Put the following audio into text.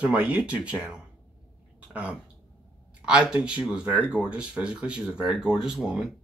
Through my YouTube channel. I think she was very gorgeous. Physically, she's a very gorgeous woman.